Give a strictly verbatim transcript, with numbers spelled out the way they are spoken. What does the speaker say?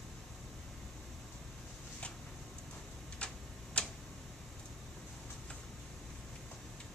(no speech)